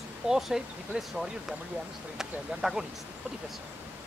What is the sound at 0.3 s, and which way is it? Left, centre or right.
Speech, centre.